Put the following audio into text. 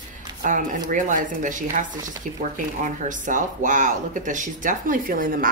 And realizing that she has to just keep working on herself. Wow, look at this. She's definitely feeling the